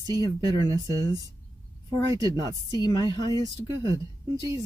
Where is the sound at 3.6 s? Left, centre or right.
Centre.